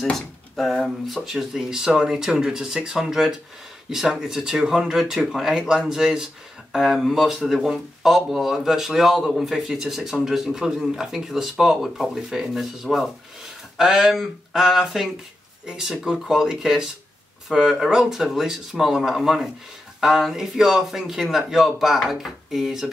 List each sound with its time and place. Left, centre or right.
0.0 s speech: centre